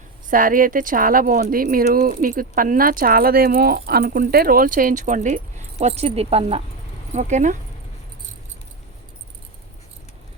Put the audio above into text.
శారీ అయితే చాలా బాగుంది. మీకు పన్నా చాలదేమో అనుకుంటే రోల్ చేయించుకోండి, వచ్చిద్ది పన్నా. ఓకేనా?